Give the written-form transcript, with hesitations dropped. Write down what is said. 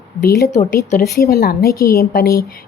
వీళ్ళతోటి తులసి వాళ్ళ అన్నయ్యకి ఏం పని?